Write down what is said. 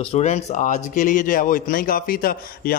तो स्टूडेंट्स आज के लिए जो है वो इतना ही काफ़ी था। यहाँ।